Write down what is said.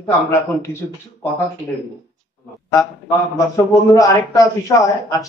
আমরা এখন কিছু কিছু কথা শুনে নেব। দর্শক বন্ধুরা, আরেকটা বিষয়।